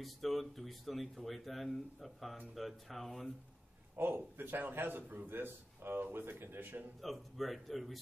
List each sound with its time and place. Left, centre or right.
0.0 s speech: centre
3.9 s a man's voice: right
7.0 s speech: centre